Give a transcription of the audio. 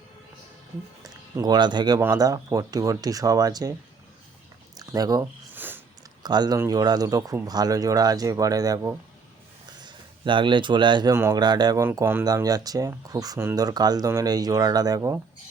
গোড়া থেকে বাঁধা, পট্টি ফট্টি সব আছে। দেখো কালদম জোড়া দুটো খুব ভালো জোড়া আছে এবারে। দেখো লাগলে চলে আসবে মগরাহাটে, এখন কম দাম যাচ্ছে। খুব সুন্দর কালদমের এই জোড়াটা দেখো।